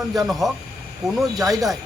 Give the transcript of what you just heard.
জান হক কোনো জায়গায়।